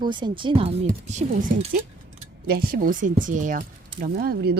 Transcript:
15cm 나옵니다. 15cm? 네, 15cm예요. 그러면 우리